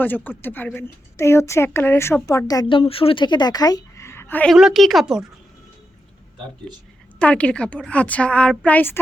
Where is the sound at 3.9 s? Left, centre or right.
Left.